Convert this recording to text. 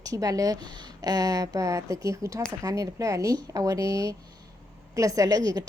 ထံၣ်ဘၣ်လၢ ပသုးက့ဃုထီၣ်စခါန့ၣ်တဖျၢၣ်လံ အဝဲဒၣ် ကျဲးစၢးလၢအဂ့ၤကတ